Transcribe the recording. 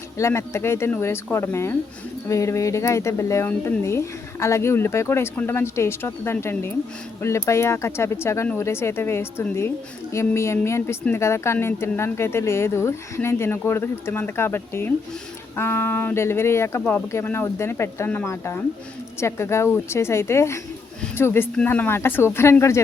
ఇలా మెత్తగా అయితే నూరేసుకోవడమే. వేడి వేడిగా అయితే భలే ఉంటుంది. అలాగే ఉల్లిపాయ కూడా వేసుకుంటే మంచి టేస్ట్ వస్తుంది అంటండి. ఉల్లిపాయ కచ్చాపిచ్చాగా నూరేసి అయితే వేస్తుంది. ఎమ్మి ఎమ్మి అనిపిస్తుంది కదా, కానీ నేను తినడానికి అయితే లేదు, నేను తినకూడదు ఫిఫ్త్ మంత్ కాబట్టి. డెలివరీ అయ్యాక బాబుకి ఏమైనా వద్దని పెట్టన్నమాట. చక్కగా ఊడ్చేసి అయితే చూపిస్తుంది అన్నమాట. సూపర్ అని కూడా.